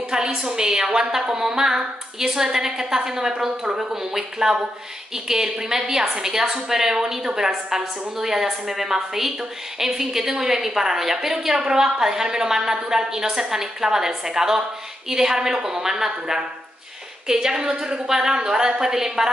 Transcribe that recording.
Gusta liso, me aguanta como más, y eso de tener que estar haciéndome productos lo veo como muy esclavo, y que el primer día se me queda súper bonito, pero al segundo día ya se me ve más feíto. En fin, que tengo yo ahí mi paranoia, pero quiero probar para dejármelo más natural y no ser tan esclava del secador y dejármelo como más natural. Que ya que me lo estoy recuperando ahora después del embarazo.